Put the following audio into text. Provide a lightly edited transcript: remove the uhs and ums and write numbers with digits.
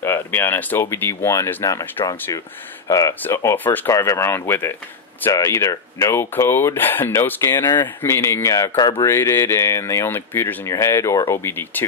To be honest, OBD1 is not my strong suit. First car I've ever owned with it. It's either no code, no scanner, meaning carbureted and the only computers in your head, or OBD2.